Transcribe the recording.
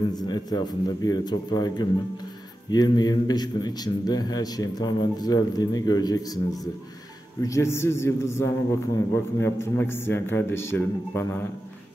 Evinizin etrafında bir yere toprağa gömün. 20-25 gün içinde her şeyin tamamen düzeldiğini göreceksinizdir. Ücretsiz yıldızname bakımı yaptırmak isteyen kardeşlerim bana